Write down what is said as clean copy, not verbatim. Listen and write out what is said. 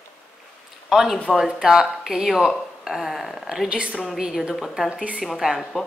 Ogni volta che io registro un video dopo tantissimo tempo,